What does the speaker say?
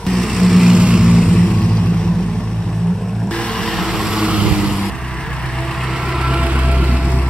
(no speech)